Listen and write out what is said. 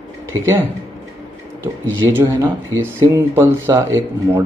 ठीक है, तो ये जो है ना, ये सिंपल सा एक मॉडल।